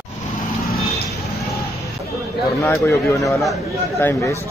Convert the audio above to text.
और ना कोई अभी होने वाला टाइम वेस्ट।